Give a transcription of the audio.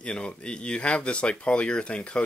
You have this like polyurethane coating.